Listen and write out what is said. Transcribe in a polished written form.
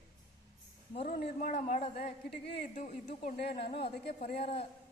ಮರು ನಿರ್ಮಾಣ ಮಾಡದೆ ಕಿಟಕಿ ಇದ್ದುಕೊಂಡೇ ನಾನು ಅದಕ್ಕೆ ಪರಿಹಾರ.